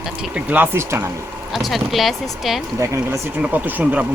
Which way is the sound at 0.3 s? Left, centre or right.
Right.